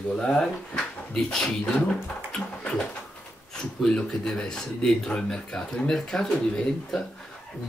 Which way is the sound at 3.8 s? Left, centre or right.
Centre.